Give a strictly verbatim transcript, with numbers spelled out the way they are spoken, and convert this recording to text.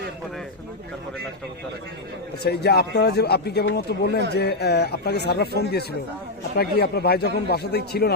এরপরে তারপরে লাশটা উদ্ধার হয়। আচ্ছা, এই যে আপনারা যে আপনি কেবলমাত্র বললেন যে আহ, আপনাকে স্যাররা ফোন দিয়েছিল, আপনার কি আপনার ভাই যখন বাসাতেই ছিল না?